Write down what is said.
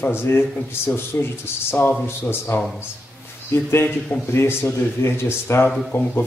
Fazer com que seus súditos salvem suas almas, e tem que cumprir seu dever de Estado como